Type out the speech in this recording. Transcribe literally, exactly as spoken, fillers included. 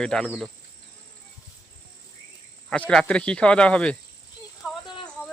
এই ডালগুলো। আজকে রাত্রে কি খাওয়া দাওয়া হবে? কি খাওয়া দাওয়া হবে?